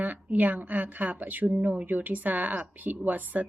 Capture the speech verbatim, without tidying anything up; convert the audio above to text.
ยังอาคาปชุนโนโยทิสาอภิวัส